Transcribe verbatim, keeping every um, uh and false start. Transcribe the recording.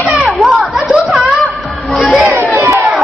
我的主场，世界。